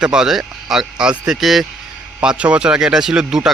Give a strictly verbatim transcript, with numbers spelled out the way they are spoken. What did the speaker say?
পাওয়া যায়। আ- আজ থেকে পাঁচ ছ বছর আগে এটা ছিল দু টাকা।